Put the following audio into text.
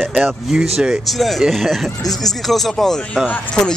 FU shirt. See that? Yeah. Let's get close up on it. From the